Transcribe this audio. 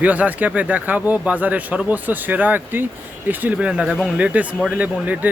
Viewers, আজকে আপনি দেখাবো বাজারের সর্বোচ্চ সেরা একটি স্টিল ব্লেন্ডার এবং লেটেস্ট মডেল এবং লেটেস্ট।